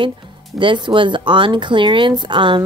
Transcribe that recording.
This was on clearance.